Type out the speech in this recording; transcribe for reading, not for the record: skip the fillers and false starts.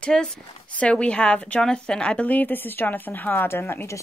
So we have Jonathan, I believe this is Jonathan Harden. Let me just